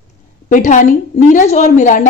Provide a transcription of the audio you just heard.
पिठानी, नीरज और मिरांडा।